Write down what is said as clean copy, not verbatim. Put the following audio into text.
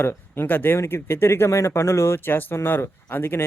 ఇంకా దేవునికి వ్యతిరేకమైన పనులు చేస్తున్నారు. అందుకనే.